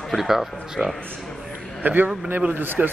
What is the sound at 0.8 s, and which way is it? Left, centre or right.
Speech, right.